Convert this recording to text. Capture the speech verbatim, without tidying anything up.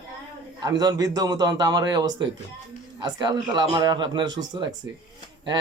আমি যখন বৃদ্ধ হবো তখন তো আমার এই অবস্থা হইতো। আজকে আল্লাহ তাআলা আমার আর আপনার সুস্থ রাখছে। হ্যাঁ।